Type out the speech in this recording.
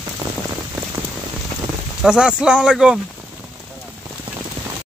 চাচা আসসালামু আলাইকুম।